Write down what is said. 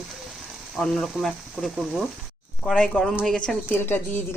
অন্যরকম এক করে করব। কড়াই গরম হয়ে গেছে, আমি তেলটা দিয়ে দিলাম।